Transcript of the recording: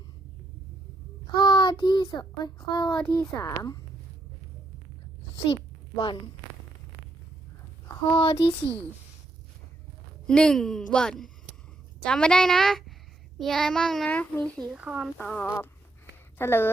ข้อที่สองเอ้ยข้อที่สาม10วัน ข้อที่สี่1วันจำไม่ได้นะ มีอะไรบ้างนะ มีสีคำตอบเฉลย